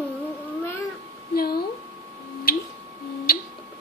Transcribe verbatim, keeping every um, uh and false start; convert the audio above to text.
No? Mm-hmm.